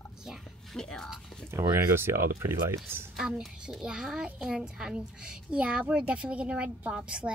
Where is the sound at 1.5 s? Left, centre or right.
Right.